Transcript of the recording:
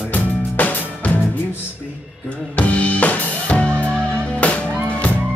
And you speak, girl.